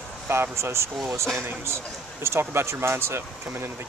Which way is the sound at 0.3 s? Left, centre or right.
Right.